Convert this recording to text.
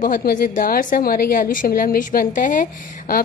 बहुत मज़ेदार सा हमारा ये आलू शिमला मिर्च बनता है। आप।